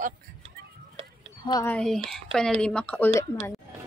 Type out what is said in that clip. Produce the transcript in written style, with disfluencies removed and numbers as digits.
Hi. Finally, makauli man.